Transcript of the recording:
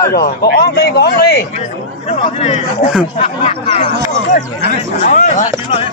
12 nqi, 12 nqi.